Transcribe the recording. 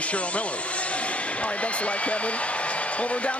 Cheryl Miller. All right, thanks a lot, Kevin. Well, we're down.